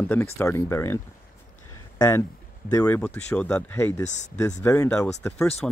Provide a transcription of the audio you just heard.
Pandemic starting variant, and they were able to show that, hey, this variant that was the first one.